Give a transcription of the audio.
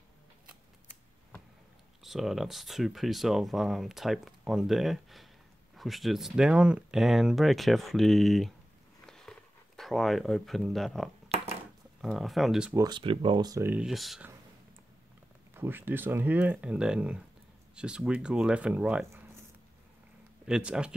So that's two pieces of tape on there. Push this down and very carefully pry open that up. I found this works pretty well, so you just push this on here and then just wiggle left and right. It's actually